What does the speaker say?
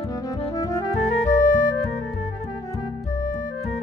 (no speech)